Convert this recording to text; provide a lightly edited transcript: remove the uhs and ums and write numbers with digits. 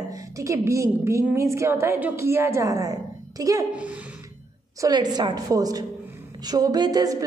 ठीक है, being, being means क्या होता है, जो किया जा रहा है। ठीक है, so let's start. First, Shobhit is.